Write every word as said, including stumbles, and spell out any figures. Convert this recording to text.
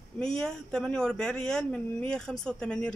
مية تمانية وأربعين ريال من مية خمسة وتمانين.